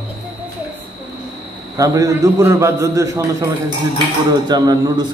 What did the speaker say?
আমরা কিন্তু দুপুরের ভাত যদিও সন্ধ্যার সময় খেয়েছি, দুপুরে হচ্ছে আমরা নুডলস।